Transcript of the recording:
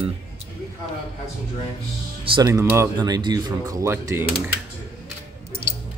Setting them up than I do from collecting.